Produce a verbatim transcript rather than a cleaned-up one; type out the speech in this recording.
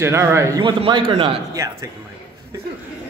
All right, you want the mic or not? Yeah, I'll take the mic.